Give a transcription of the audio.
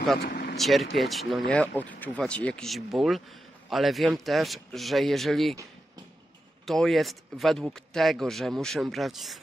Cierpieć, no nie, odczuwać jakiś ból, ale wiem też, że jeżeli to jest według tego, że muszę brać